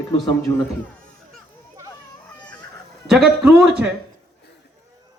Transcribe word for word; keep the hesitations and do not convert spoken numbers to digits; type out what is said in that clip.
એટલું સમજ્યું નથી. જગત ક્રૂર છે.